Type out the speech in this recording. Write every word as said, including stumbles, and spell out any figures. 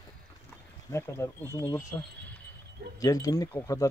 Ne kadar uzun olursa gerginlik o kadar.